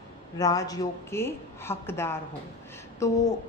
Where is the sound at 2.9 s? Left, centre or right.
Centre.